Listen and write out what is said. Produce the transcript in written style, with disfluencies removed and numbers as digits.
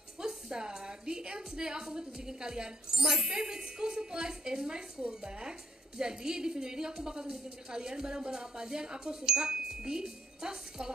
What's up? And today aku mau tunjukin kalian my favorite school supplies in my school bag. Jadi di video ini aku bakal tunjukin ke kalian barang-barang apa aja yang aku suka di tas sekolah.